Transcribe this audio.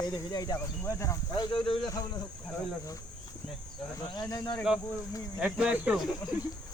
একটু একটু।